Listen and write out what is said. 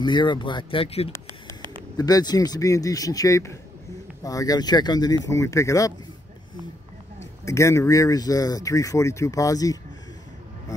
Almera black textured. The bed seems to be in decent shape. I got to check underneath when we pick it up. Again, the rear is 342 posi.